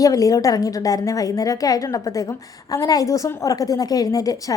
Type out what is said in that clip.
വെളിയിലോട്ട് ഇറങ്ങിയിട്ടുണ്ടായിരുന്നേ. വൈകുന്നേരമൊക്കെ ആയിട്ടുണ്ട് അപ്പോഴത്തേക്കും. അങ്ങനെ 5 ദിവസം ഉറക്കത്തിൽ നിന്നൊക്കെ എഴുന്നേറ്റ്.